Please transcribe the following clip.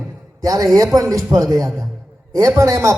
ત્યારે એ પણ નિષ્ફળ ગયા હતા. એ પણ એમાં.